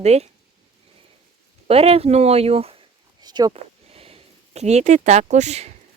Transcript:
Перегною, щоб квіти також.